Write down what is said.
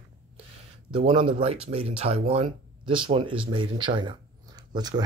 The one on the right's made in Taiwan. This one is made in China. Let's go